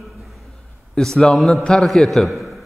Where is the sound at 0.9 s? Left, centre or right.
Centre.